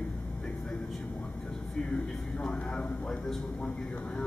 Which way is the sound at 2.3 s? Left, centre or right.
Centre.